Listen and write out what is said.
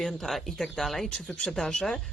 Święta i tak dalej, czy wyprzedaże.